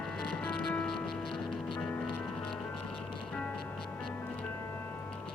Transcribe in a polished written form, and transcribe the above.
(no speech)